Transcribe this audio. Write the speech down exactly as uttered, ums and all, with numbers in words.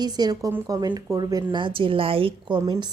এরকম কমেন্ট করবেন না যে লাইক কমেন্ট।